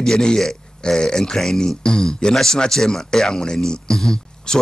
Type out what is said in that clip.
Deɛ ne yɛ Nkranni, yɛ national chairman ɛyɛ Anwonani. So.